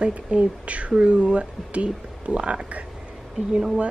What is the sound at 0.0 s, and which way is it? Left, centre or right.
Speech, right.